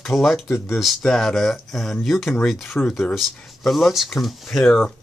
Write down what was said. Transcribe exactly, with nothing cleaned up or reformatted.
Collected this data, and you can read through this, but let's compare.